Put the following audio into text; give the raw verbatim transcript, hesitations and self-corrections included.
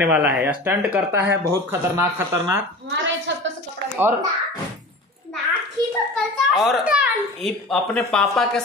वाला है, स्टंट करता है बहुत खतरनाक खतरनाक। हमारे छत पर से कपड़ा और और ये अपने पापा के।